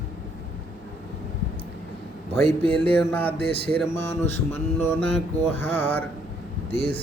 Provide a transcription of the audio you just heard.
ভয় পেলে না দেশের মানুষ, মানল না কোহার। দেশ।